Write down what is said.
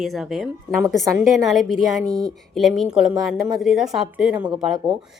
சீரியஸாகவே நமக்கு சண்டேனாலே பிரியாணி இல்லை மீன் குழம்பு அந்த மாதிரி தான் சாப்பிட்டு நமக்கு பழக்கம்.